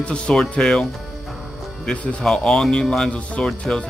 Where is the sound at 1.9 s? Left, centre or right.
Centre.